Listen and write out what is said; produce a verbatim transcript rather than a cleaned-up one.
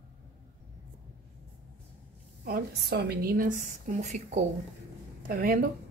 Olha só, meninas, como ficou. Tá vendo?